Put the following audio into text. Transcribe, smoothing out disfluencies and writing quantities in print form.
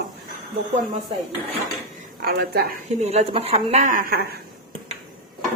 บ่ควรมาใส่อีกค่ะ เอาละจ้ะทีนี้เราจะมาทำหน้าค่ะ